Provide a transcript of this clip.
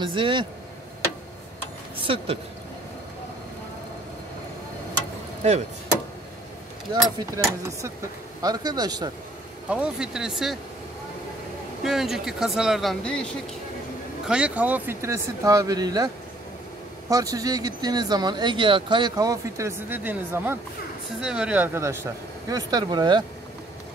Sıktık. Evet. Yağ filtremizi sıktık. Arkadaşlar, hava filtresi bir önceki kasalardan değişik. Kayık hava filtresi tabiriyle parçacıya gittiğiniz zaman, Egea kayık hava filtresi dediğiniz zaman size veriyor arkadaşlar. Göster buraya.